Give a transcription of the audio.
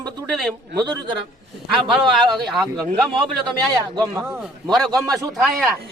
તૂટે ને મજૂરી કરે. આ ભાલો આ ગંગા મોબલ્યો તમે આયા ગામમાં, મારા ગામમાં શું થાય? આ?